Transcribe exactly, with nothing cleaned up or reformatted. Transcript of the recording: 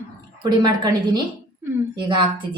ಪುಡಿ ಮಾಡ್ಕೊಂಡಿದ್ದೀನಿ. ಹ್ಮ್. ಈಗ ಹಾಕ್ತಿದ್ದೀನಿ.